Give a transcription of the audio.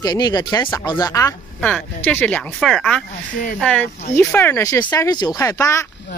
给那个田嫂子啊，这是两份儿啊，一份儿呢是39块8。